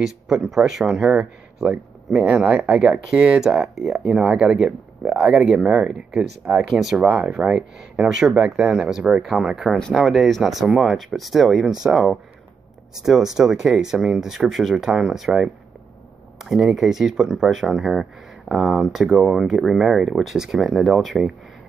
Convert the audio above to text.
Putting pressure on her. Like, man, I got kids. I gotta get married because I can't survive, right? And I'm sure back then that was a very common occurrence. Nowadays, not so much, but still, even so, still, it's still the case. I mean, the scriptures are timeless, right? In any case, he's putting pressure on her to go and get remarried, which is committing adultery.